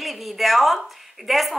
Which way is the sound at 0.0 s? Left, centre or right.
Centre.